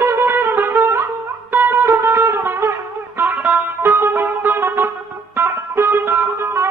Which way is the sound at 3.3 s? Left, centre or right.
Centre.